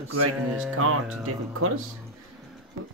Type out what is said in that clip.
Upgrading his car to different colours.